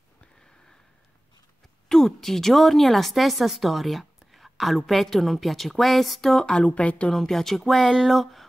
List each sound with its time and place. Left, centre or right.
1.9 s a woman's voice: centre
6.6 s a woman's voice: left
7.1 s speech: centre